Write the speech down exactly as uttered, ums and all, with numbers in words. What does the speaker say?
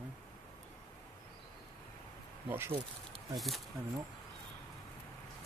Not sure. Maybe, maybe not.